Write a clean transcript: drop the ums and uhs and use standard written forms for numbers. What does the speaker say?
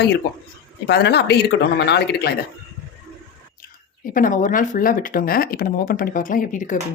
இருக்கும். இப்போ அதனால் அப்படியே இருக்கட்டும், நம்ம நாளைக்கு எடுக்கலாம் இதை. இப்போ நம்ம ஒரு நாள் ஃபுல்லாக விட்டுட்டோங்க. இப்போ நம்ம ஓப்பன் பண்ணி பார்க்கலாம் எப்படி இருக்குது அப்படின்னு.